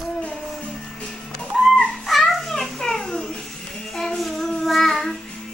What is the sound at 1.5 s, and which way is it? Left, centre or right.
Music, centre.